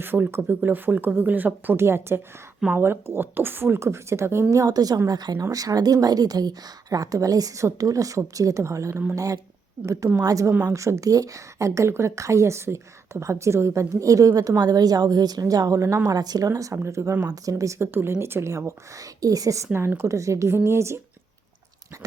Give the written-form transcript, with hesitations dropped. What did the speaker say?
ফুলকপিগুলো সব ফুটে যাচ্ছে। মা বলে কত ফুলকপি হচ্ছে দেখো, এমনি অথচ আমরা খাই না, আমরা সারাদিন বাইরেই থাকি। রাত্রেবেলা এসে সত্যি বলে সবজি খেতে ভালো লাগে না, মনে হয় একটু মাছ বা মাংস দিয়ে এক গাল করে খাই আর শুই। তো ভাবছি রবিবার দিন, এই রবিবার তো মাদের বাড়ি যাওয়া ভেবেছিলাম, যাওয়া হলো না, মারা ছিল না। সামনের রবিবার মাদের জন্য বেশি করে তুলে নিয়ে চলে যাবো। এসে স্নান করে রেডি হয়ে নিয়েছি।